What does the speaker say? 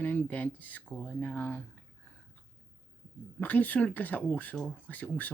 Ng dentist ko na makisunod ka sa uso kasi uso.